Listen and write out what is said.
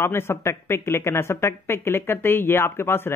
आपने सब्ट्रैक्ट पे क्लिक करना है। सब्ट्रैक्ट पे क्लिक करते ही ये आपके पास।